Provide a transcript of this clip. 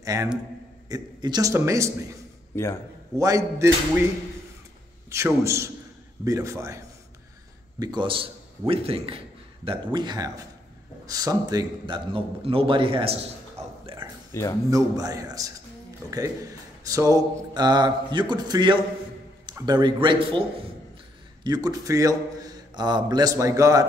And it just amazed me. Yeah. Why did we choose Vidafy? Because we think that we have something that nobody has out there. Yeah. Nobody has it. Okay? So you could feel very grateful. You could feel blessed by God.